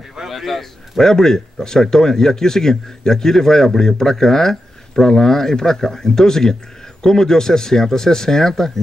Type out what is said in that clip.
Vai abrir, tá certo? Então, e aqui é o seguinte, e aqui ele vai abrir para cá, para lá e para cá. Então é o seguinte, como deu 60, 60,